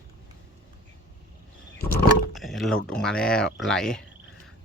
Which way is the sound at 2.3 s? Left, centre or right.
Centre.